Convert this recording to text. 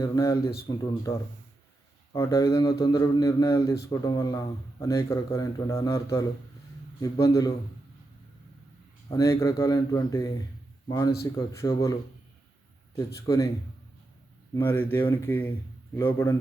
నిర్ణయాలు తీసుకుంటూ ఉంటారు. కాబట్టి ఆ విధంగా తొందరపడి నిర్ణయాలు తీసుకోవటం వలన అనేక రకాలైనటువంటి అనర్థాలు, ఇబ్బందులు, అనేక రకాలైనటువంటి మానసిక క్షోభలు తెచ్చుకొని మరి దేవునికి లోబడని.